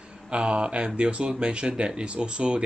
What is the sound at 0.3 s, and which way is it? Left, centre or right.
Speech, right.